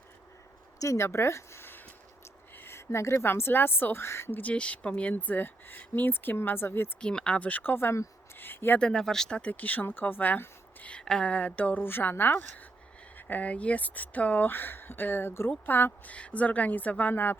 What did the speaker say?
Dzień dobry. Nagrywam z lasu, gdzieś pomiędzy Mińskiem Mazowieckim a Wyszkowem. Jadę na warsztaty kiszonkowe do Różana. Jest to grupa zorganizowana